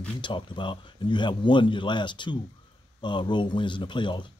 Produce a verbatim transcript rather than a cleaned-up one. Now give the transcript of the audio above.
We talked about, and you have won your last two uh, road wins in the playoffs.